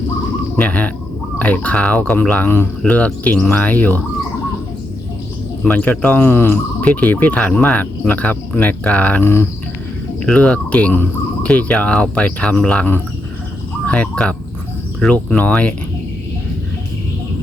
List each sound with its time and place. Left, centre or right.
0.5 s speech: left
5.6 s speech: left
6.8 s speech: left
10.3 s speech: centre
13.8 s speech: centre